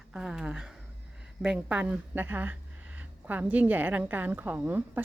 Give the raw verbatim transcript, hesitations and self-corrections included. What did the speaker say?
อ่า แบ่งปันนะคะ ความยิ่งใหญ่อลังการของปรา